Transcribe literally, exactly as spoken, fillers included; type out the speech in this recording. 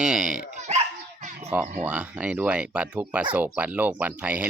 เคาะหัวให้ด้วย ปัดทุกข์ปัดโศกปัดโรคปัดภัยให้